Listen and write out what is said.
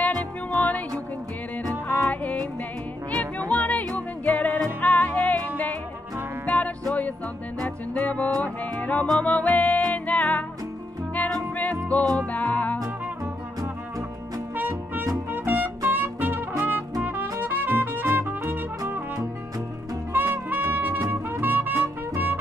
And if you want it, you can get it, and I ain't mad. If you want it, you can get it, and I ain't mad. I'm about to show you something that you never had. I'm on my way now, and I'm Frisco bound.